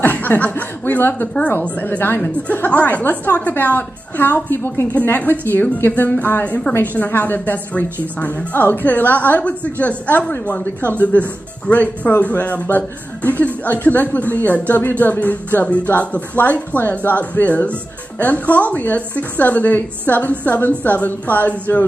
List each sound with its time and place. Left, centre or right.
0.0 s a woman's voice: left
2.4 s a woman's voice: left